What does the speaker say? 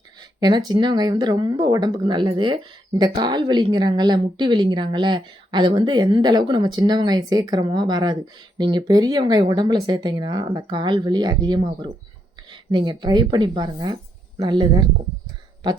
ஏன்னா சின்ன வெங்காயம் வந்து ரொம்ப உடம்புக்கு நல்லது. இந்த கால் வலிங்கிறாங்கல்ல, முட்டி வலிங்கிறாங்கல்ல, அதை வந்து எந்த அளவுக்கு நம்ம சின்ன வெங்காயம் சேர்க்குறோமோ வராது. நீங்கள் பெரிய வெங்காயம் உடம்புல சேர்த்தீங்கன்னா அந்த கால் வலி அதிகமாக வரும். நீங்கள் ட்ரை பண்ணி பாருங்கள், நல்லதாக இருக்கும்.